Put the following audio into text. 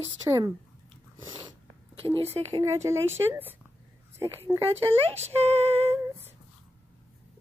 Trim. Can you say congratulations? Say congratulations.